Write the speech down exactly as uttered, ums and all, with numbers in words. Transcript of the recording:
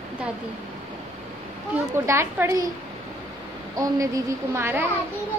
दादी। पीहू को डांट पड़ गई, ओम ने दीदी को मारा है।